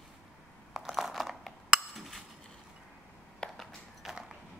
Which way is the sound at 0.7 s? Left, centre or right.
Centre.